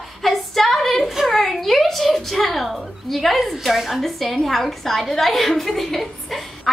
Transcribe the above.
Has started her own YouTube channel. You guys don't understand how excited I am for this.